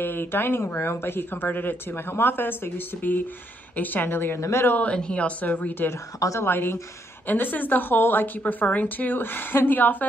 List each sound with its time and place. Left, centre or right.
0.0 s speech: left
4.7 s speech: centre
6.1 s a woman's voice: left
6.4 s speech: left